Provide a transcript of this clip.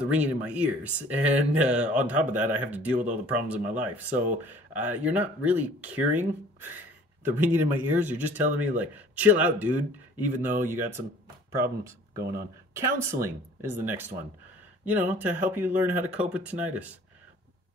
The ringing in my ears. And on top of that, I have to deal with all the problems in my life. So you're not really curing the ringing in my ears. You're just telling me, like, chill out, dude, even though you got some problems going on. Counseling is the next one, you know, to help you learn how to cope with tinnitus.